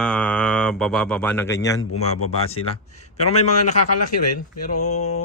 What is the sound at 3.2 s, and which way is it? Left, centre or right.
Speech, centre.